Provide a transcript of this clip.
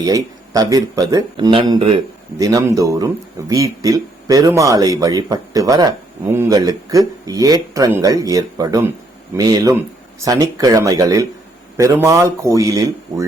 தவிர்ப்பது நன்று. தினம்தோறும் வீட்டில் பெருமாளை வழிபட்டு வர உங்களுக்கு ஏற்றங்கள் ஏற்படும். மேலும் சனிக்கிழமைகளில் பெருமாள் கோயிலில் உள்ள